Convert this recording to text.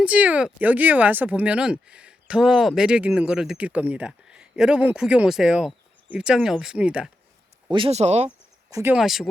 여기에 와서 보면은 더 매력 있는 거를 느낄 겁니다. 여러분 구경 오세요. 입장료 없습니다. 오셔서 구경하시고.